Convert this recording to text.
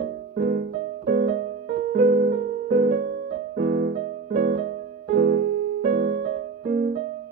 (no speech)